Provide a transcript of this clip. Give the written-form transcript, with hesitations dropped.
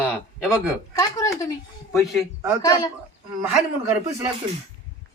हे बघ. काय करू तुम्ही? पैसे. हानी म्हणून करा, पैसे लागतील.